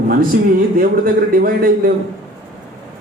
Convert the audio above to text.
మనిషివి దేవుడి దగ్గర డివైడ్ అయ్యి లేవు.